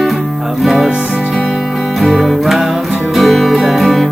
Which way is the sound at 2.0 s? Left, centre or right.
Centre.